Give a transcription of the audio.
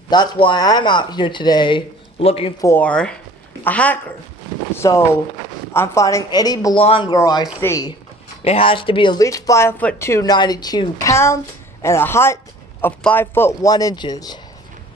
That's why I'm out here today looking for a hacker. So I'm finding any blonde girl I see. It has to be at least 5'2", 92 pounds, and a height of 5 foot 1 inches.